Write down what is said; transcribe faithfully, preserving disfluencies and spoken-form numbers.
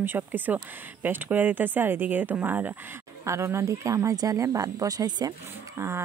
সব কিছু পেস্ট করে দিতেছে। আর এদিকে তোমার আর অন্যদিকে আমার জালে ভাত বসাইছে। আর।